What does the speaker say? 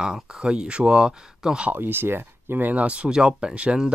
可以说更好一些，因为呢，塑胶本身。